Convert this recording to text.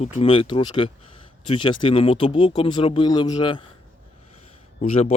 Тут ми трошки цю частину мотоблоком зробили вже. Вже.